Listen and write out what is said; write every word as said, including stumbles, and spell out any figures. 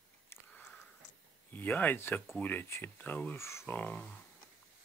Яйця курячі, та ви що?